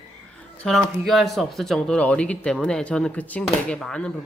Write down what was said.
저랑 비교할 수 없을 정도로 어리기 때문에 저는 그 친구에게 많은 부분.